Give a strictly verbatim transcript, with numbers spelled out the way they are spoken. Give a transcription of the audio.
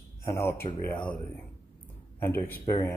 an altered reality and to experience.